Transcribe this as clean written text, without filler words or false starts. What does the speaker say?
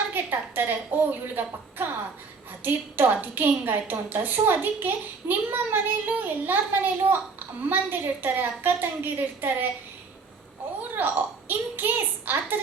Target ಆಗ್ತಾರೆ, ಓ ಇವಳಿಗ ಪಕ್ಕ ಅದಿತ್ತು, ಅದಕ್ಕೆ ಹಿಂಗಾಯ್ತು ಅಂತ. ಸೊ ಅದಕ್ಕೆ ನಿಮ್ಮ ಮನೇಲೂ, ಎಲ್ಲರ ಮನೇಲೂ ಅಮ್ಮಂದಿರಿರ್ತಾರೆ, ಅಕ್ಕ ತಂಗಿರಿರ್ತಾರೆ. ಅವರು ಇನ್ ಕೇಸ್ ಆ ಥರ.